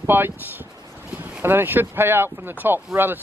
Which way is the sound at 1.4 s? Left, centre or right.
Right.